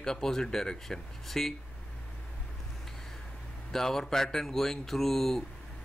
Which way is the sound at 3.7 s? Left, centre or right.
Centre.